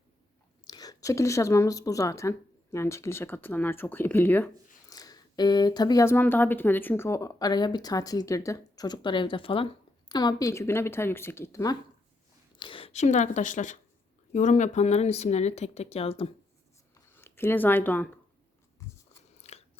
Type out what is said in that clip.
Çekiliş yazmamız bu zaten. Yani çekilişe katılanlar çok iyi biliyor. Tabi yazmam daha bitmedi. Çünkü o araya bir tatil girdi. Çocuklar evde falan. Ama bir iki güne biter yüksek ihtimal. Şimdi arkadaşlar, yorum yapanların isimlerini tek tek yazdım. Filiz Aydoğan.